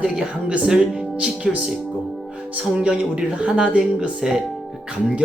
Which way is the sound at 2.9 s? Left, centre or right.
Centre.